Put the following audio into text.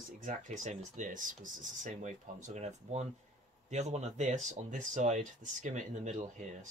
It's exactly the same as this, because it's the same wave pump. So I'm going to have one, the other one of this on this side, the skimmer in the middle here.